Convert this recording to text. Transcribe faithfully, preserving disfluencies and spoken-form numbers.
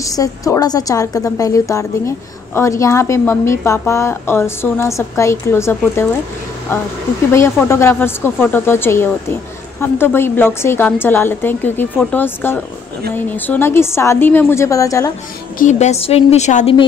से थोड़ा सा चार कदम पहले उतार देंगे। और यहाँ पे मम्मी पापा और सोना सबका एक क्लोज़अप होते हुए, और क्योंकि भैया फ़ोटोग्राफर्स को फ़ोटो तो चाहिए होती है, हम तो भाई ब्लॉग से ही काम चला लेते हैं क्योंकि फ़ोटोज़ का नहीं नहीं। सोना की शादी में मुझे पता चला कि बेस्ट फ्रेंड भी शादी में।